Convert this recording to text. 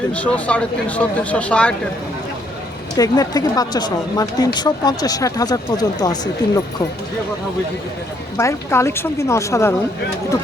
300, 350, 360। Pregnant থেকে বাচ্চা সহ মানে 350-60 হাজার পর্যন্ত আছে, 3 লক্ষ। বাইরের কালেকশন কিন্তু অসাধারণ। একটু।